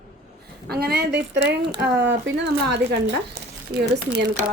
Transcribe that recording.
അങ്ങനെ ഇത് ഇത്രയും. പിന്നെ നമ്മൾ ആദ്യം കണ്ട ഈ ഒരു CN colour.